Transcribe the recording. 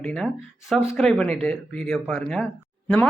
அப்படின்னா சப்ஸ்கிரைப் பண்ணிவிட்டு வீடியோ பாருங்கள். இந்த.